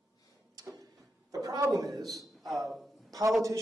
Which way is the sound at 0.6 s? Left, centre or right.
Right.